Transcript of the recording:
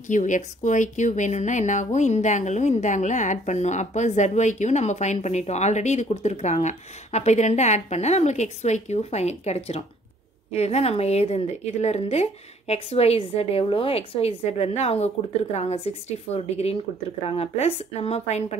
X Y Q வேணும்னா என்ன ஆகும்? இந்த ஆங்கிளும் இந்த ஆங்கிளும் ஆட் பண்ணணும். அப்போ ZY Q நம்ம ஃபைன் பண்ணிட்டோம். ஆல்ரெடி இது கொடுத்துருக்குறாங்க. அப்போ இது ரெண்டும் ஆட் பண்ணால் நம்மளுக்கு XY Q fine கிடச்சிரும். இதுதான் நம்ம எழுதுனது. இதிலிருந்து XYZ எவ்வளோ? XYZ வந்து அவங்க கொடுத்துருக்குறாங்க 64 டிகிரின்னு கொடுத்துருக்குறாங்க. ப்ளஸ் நம்ம ஃபைன் பண்ண.